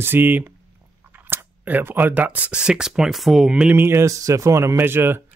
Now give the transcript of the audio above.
See, that's 6.4 millimeters. So if I want to measure